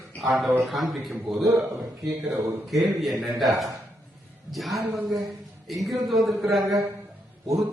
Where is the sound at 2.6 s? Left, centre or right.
Centre.